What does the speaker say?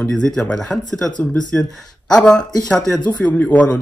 Und ihr seht ja, meine Hand zittert so ein bisschen. Aber ich hatte jetzt so viel um die Ohren und